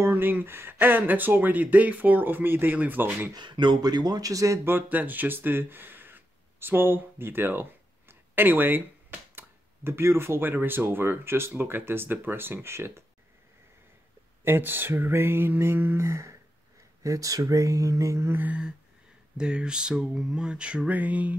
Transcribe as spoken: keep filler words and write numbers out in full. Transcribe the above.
Morning, and it's already day four of me daily vlogging. Nobody watches it, but that's just a small detail. Anyway, the beautiful weather is over. Just look at this depressing shit. It's raining, it's raining, there's so much rain.